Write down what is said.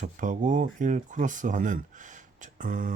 접하고 1 크로스하는.